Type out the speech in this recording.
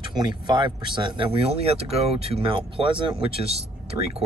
25%. Now we only have to go to Mount Pleasant, which is 3/4.